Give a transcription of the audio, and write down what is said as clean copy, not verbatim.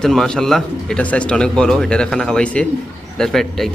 মাশাল্লাহ, এটা সাইজটা অনেক বড়, এটার খানা খাওয়াইছে, এটার পেট।